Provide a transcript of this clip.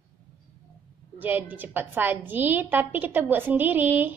Jadi cepat saji, tapi kita buat sendiri.